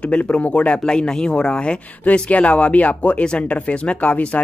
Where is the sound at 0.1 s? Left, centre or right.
Left.